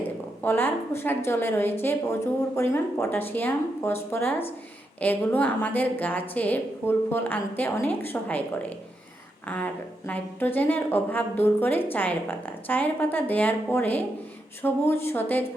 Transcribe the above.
দেব। কলার খোসার জলে রয়েছে প্রচুর পরিমাণ পটাশিয়াম, ফসফরাস, এগুলো আমাদের গাছে ফুল ফল আনতে অনেক সহায় করে। আর নাইট্রোজেনের অভাব দূর করে চায়ের পাতা। চায়ের পাতা দেওয়ার পরে সবুজ সতেজ।